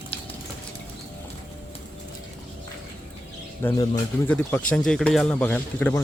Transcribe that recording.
धन्यवाद. म्हणजे तुम्ही कधी पक्ष्यांच्या इकडे याल ना बघायला, तिकडे पण.